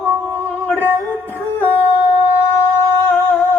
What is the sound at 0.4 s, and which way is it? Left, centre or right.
Music, left.